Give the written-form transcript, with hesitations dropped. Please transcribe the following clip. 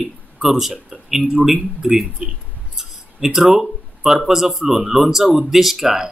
करू शकतात, including greenfield. मित्रो, purpose of loan, लोनचा उद्देश काय?